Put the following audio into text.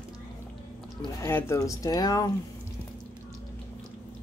I'm going to add those down.